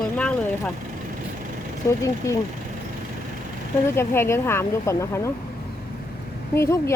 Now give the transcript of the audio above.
วยมากเลยค่ะ สวยจริงๆ ไม่รู้จะแพงเดี๋ยวถามดูก่อนนะคะเนาะ มีทุกอย่าง